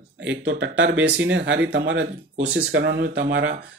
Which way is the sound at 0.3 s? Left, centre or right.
Right.